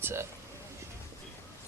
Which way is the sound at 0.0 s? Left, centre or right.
Right.